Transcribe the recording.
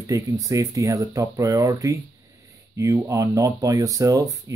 Taken safety as a top priority. You are not by yourself.